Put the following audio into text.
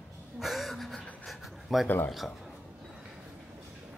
ไม่เป็นไรครับ。